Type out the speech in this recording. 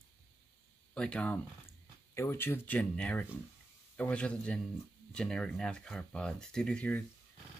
Like, it was just generic. It was just a generic NASCAR, but Studio Series.